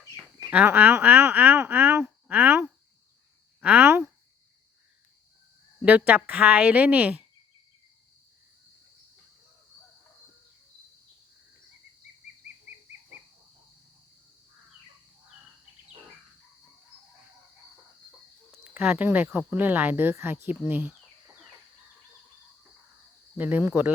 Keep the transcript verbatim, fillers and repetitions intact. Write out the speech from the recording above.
เอาเอาเอาเอาเอาเอาเอา เดี๋ยวจับไข่เลยนี่ ค่ะจังใดขอบคุณหลายๆเด้อค่ะคลิปนี้ อย่าลืมกด